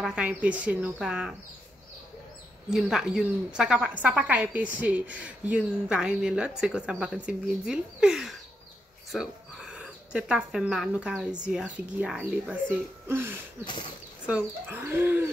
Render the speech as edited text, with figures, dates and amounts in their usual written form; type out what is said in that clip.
Pa ka enpeche nou pa, youn pa, youn, sa pa ka enpeche youn pa renmen lòt, se konsa m pa konn si m byen di l. So, tèt la fè m mal, nou ka wè zye a, figi a ale, pase. So.